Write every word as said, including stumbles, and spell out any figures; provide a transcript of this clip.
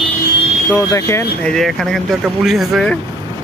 তো দেখেন এই যে এখানে কিন্তু একটা পুলিশ আছে।